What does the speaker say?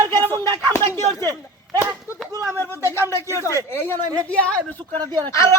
মুন্ডা কামটা কি হচ্ছে? গোলামের মধ্যে কামটা কি হচ্ছে? এই জানো এমনি দিয়া এমনি সুক্কাটা দিয়া রাখছে। আর।